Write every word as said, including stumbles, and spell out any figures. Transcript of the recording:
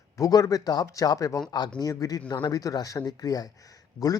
ভূগর্ভে তাপ, চাপ এবং আগ্নেয়গিরির নানাবিধ রাসায়নিক ক্রিয়ায় গলিত।